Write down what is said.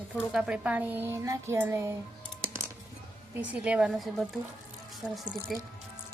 થોડુંક આપણે પાણી નાખી અને પીસી લેવાનું છે બધું સરસ રીતે.